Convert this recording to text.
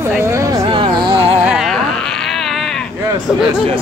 Yes.